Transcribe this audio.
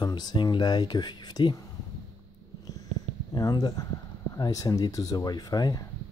Something like 50, and I send it to the Wi-Fi.